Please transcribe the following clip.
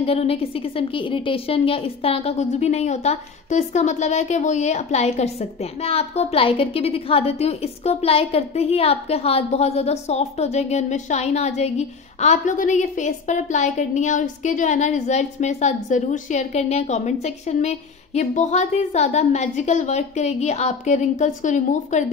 अगर उन्हें किसी किस्म की इरिटेशन या इस तरह का कुछ भी नहीं होता तो इसका मतलब है कि वो ये अप्लाई कर सकते हैं। मैं आपको अप्लाई करके भी दिखा देती हूँ। इसको अप्लाई करते ही आपके हाथ बहुत ज़्यादा सॉफ्ट हो जाएंगे, उनमें शाइन आ जाएगी। आप लोगों ने ये फेस पर अप्लाई करनी है और इसके जो है ना रिजल्ट्स मेरे साथ ज़रूर शेयर करने हैं कमेंट सेक्शन में। ये बहुत ही ज़्यादा मैजिकल वर्क करेगी, आपके रिंकल्स को रिमूव कर।